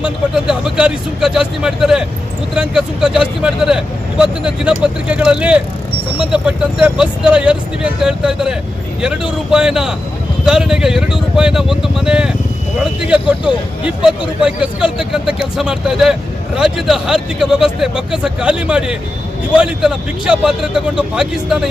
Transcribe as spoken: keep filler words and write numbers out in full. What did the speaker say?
ಸಂಬಂಧಪಟ್ಟಂತೆ ಅಬಕಾರಿ ಸುಂಕ ಜಾಸ್ತಿ ಮಾಡಿದ್ದಾರೆ, ಮುದ್ರಾಂಕ ಸುಂಕ ಜಾಸ್ತಿ ಮಾಡಿದ್ದಾರೆ. ಇವತ್ತಿನ ದಿನಪತ್ರಿಕೆಗಳಲ್ಲಿ ಸಂಬಂಧಪಟ್ಟಂತೆ ಬಸ್ ದರ ಏರಿಸ್ತೀವಿ ಅಂತ ಹೇಳ್ತಾ ಇದ್ದಾರೆ. ಎರಡು ರೂಪಾಯಿನ, ಉದಾಹರಣೆಗೆ ಎರಡು ರೂಪಾಯಿನ ಒಂದು ಮನೆ ಒಳತಿಗೆ ಕೊಟ್ಟು ಇಪ್ಪತ್ತು ರೂಪಾಯಿ ಕಸ್ಕೊಳ್ತಕ್ಕಂಥ ಕೆಲಸ ಮಾಡ್ತಾ ಇದೆ. ರಾಜ್ಯದ ಆರ್ಥಿಕ ವ್ಯವಸ್ಥೆ ಬೊಕ್ಕಸ ಖಾಲಿ ಮಾಡಿ ದಿವಾಳಿತನ ಭಿಕ್ಷಾ ಪಾತ್ರೆ ತಗೊಂಡು ಪಾಕಿಸ್ತಾನ.